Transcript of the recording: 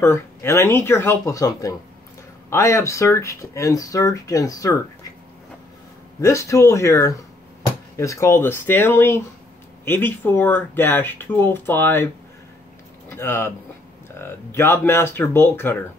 And I need your help with something. I have searched and searched and searched. This tool here is called the Stanley 84-205 Jobmaster Bolt Cutter.